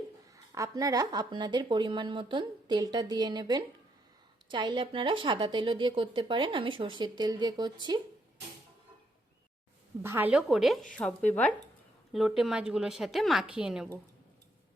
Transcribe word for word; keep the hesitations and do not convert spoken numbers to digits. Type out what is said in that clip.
আপনারা আপনাদের পরিমাণ মতন তেলটা দিয়ে নেবেন। চাইলে আপনারা সাদা তেলও দিয়ে করতে পারেন, আমি সর্ষের তেল দিয়ে করছি। ভালো করে সব এবার লোটে মাছগুলোর সাথে মাখিয়ে নেব।